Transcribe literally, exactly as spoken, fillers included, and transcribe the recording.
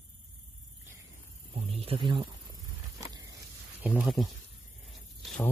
มองนี้ครับพี่น้อง เห็นไหมครับนี่ สอง